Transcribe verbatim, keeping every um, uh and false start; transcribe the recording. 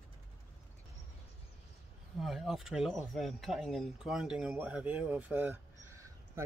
Right, after a lot of um, cutting and grinding and what have you, I've uh,